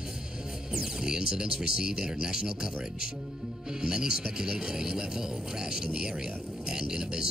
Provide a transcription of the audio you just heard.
The incidents received international coverage. Many speculate that a UFO crashed in the area, and in a bizarre